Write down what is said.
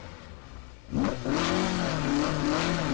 (no speech)